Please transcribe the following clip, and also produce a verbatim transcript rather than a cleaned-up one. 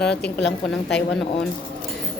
Kararating ko lang po ng Taiwan noon.